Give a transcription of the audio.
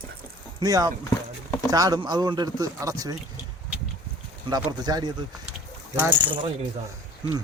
നീ ആ ചാടും, അതുകൊണ്ട് എടുത്ത് അടച്ച് ഉണ്ട് അപ്പുറത്ത് ചാടിയത്. ഇവിടെ നിറഞ്ഞിരിക്കുന്ന ഈ സാധനം.